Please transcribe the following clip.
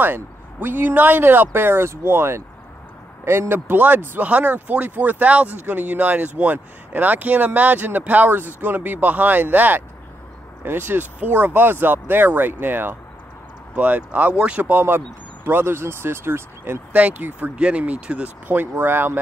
We united up there as one. And the blood's 144,000 is going to unite as one. And I can't imagine the powers that's going to be behind that. And it's just four of us up there right now. But I worship all my brothers and sisters, and thank you for getting me to this point where I'm